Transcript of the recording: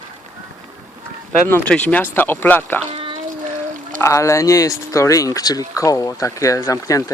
Pewną część miasta oplata, ale nie jest to ring, czyli koło takie zamknięte.